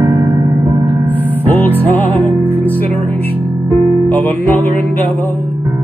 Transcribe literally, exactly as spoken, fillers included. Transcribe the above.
Full-time consideration of another endeavor.